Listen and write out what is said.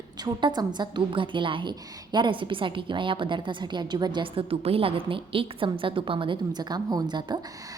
छोटा चमचा तूप घातलेला आहे. या रेसिपीसाठी किंवा या पदार्थासाठी अजिबात जास्त तूपही लागत नाही. एक चमचा तुपामध्ये तुमचं काम होऊन जातं.